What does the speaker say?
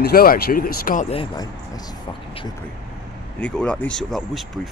As well, actually, look at the scarp there, man. That's fucking trippy. And you've got all like these sort of like whispery.